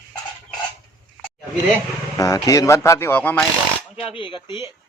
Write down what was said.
พี่เด้ ที่วันพัดนี่ออกมาไหมบ่ บางเทื่อพี่ก็ติ